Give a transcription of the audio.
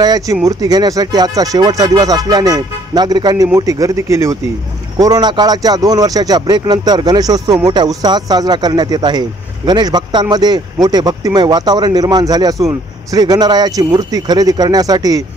गणरायाची मूर्ती घेण्यासाठी आजचा शेवटचा दिवस असल्याने नागरिकांनी मोठी गर्दी केली होती. कोरोना काळाच्या 2 वर्षाच्या ब्रेकनंतर गणेशोत्सव मोठ्या उत्साहात साजरा करण्यात येत आहे. गणेश भक्तांमध्ये मोठे भक्तिमय वातावरण निर्माण झाले असून श्री गणरायाची मूर्ती खरेदी करण्यासाठी.